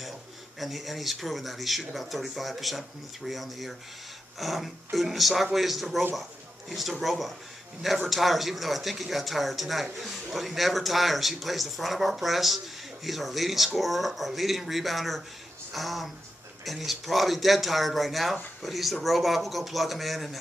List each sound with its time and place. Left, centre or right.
0.6 s a man's voice: centre